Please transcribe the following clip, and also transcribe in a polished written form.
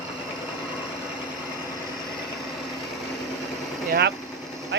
นี่ครับ